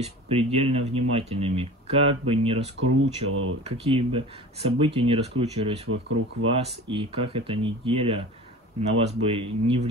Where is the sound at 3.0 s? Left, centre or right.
Right.